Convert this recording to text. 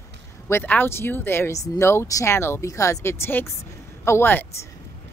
Without you, there is no channel, because it takes a what?